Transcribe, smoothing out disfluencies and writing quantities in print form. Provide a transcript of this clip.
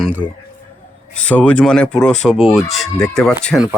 বন্ধু, সবুজ মানে পুরো সবুজ, দেখতে পাচ্ছেন।